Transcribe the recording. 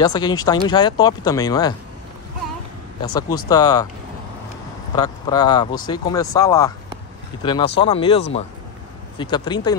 Essa que a gente tá indo já é top também, não é? É. Essa custa pra você começar lá e treinar só na mesma, fica R$ 39.